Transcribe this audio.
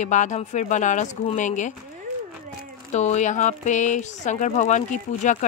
के बाद हम फिर बनारस घूमेंगे। तो यहाँ पे शंकर भगवान की पूजा।